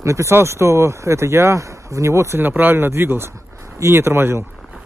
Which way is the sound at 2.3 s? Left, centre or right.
Right.